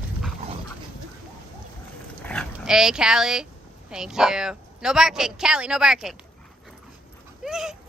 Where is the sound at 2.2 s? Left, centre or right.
Centre.